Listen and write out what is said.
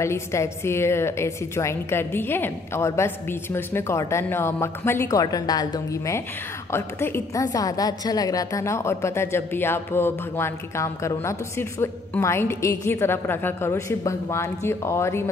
इस टाइप से ऐसे ज्वाइन कर दी है और बस बीच में उसमें कॉटन, मखमली कॉटन डाल दूंगी मैं। और पता है इतना ज़्यादा अच्छा लग रहा था ना। और पता जब भी आप भगवान के काम करो ना तो सिर्फ माइंड एक ही तरफ रखा करो, सिर्फ भगवान की और ही।